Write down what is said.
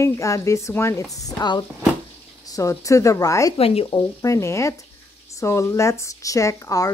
This one, it's out. So to the right when you open it. So let's check our